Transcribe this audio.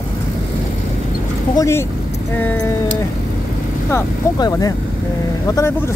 ここに、今回はね、渡辺牧場。